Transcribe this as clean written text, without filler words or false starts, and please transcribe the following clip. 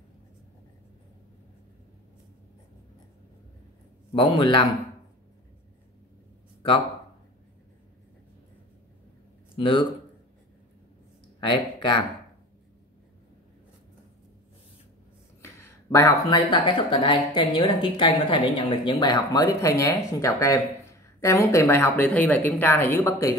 45 cốc nước ép cam. Bài học hôm nay chúng ta kết thúc tại đây. Các em nhớ đăng ký kênh của thầy để nhận được những bài học mới tiếp theo nhé. Xin chào các em. Các em muốn tìm bài học, đề thi, bài kiểm tra thì dưới bất kỳ.